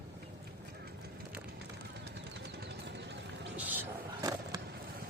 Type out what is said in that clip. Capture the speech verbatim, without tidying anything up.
শালা।